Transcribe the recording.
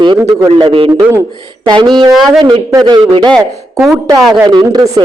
சேர்ந்து கொள்ள வேண்டும். தனியாக நிற்பதை விட கூட்டாக நின்று.